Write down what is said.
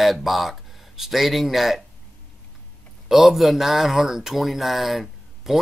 Gladbach, stating that of the 929.6